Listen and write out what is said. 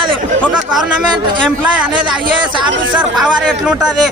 ఒక government employee అనేది IAS officer power ఎట్లుంటది?